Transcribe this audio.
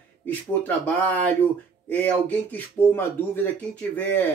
Expor trabalho, alguém que expor uma dúvida, quem tiver.